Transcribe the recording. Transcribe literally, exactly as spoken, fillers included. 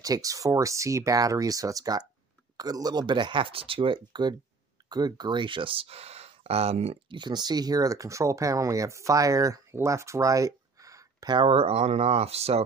It takes four C batteries, so it's got a good little bit of heft to it. Good, good gracious. Um, you can see here the control panel, we have fire, left, right, power on and off. So